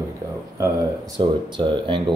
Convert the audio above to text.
We go. So it angles.